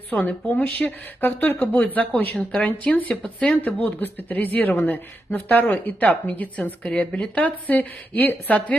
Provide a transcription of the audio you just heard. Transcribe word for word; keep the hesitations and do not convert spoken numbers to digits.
Помощи. Как только будет закончен карантин, все пациенты будут госпитализированы на второй этап медицинской реабилитации и, соответственно,